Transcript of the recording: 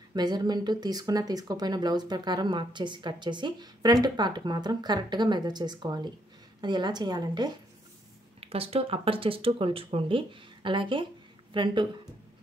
Measurement తీసుకున్నా తీసుకోపోయిన blouse ప్రకారం mark చేసి కట్ చేసి ఫ్రంట్ పార్ట్కి మాత్రం కరెక్ట్గా మెజర్ చేసుకోవాలి. అది ఎలా చేయాలంటే first upper chest కొలుచుకోండి, అలాగే ఫ్రంట్.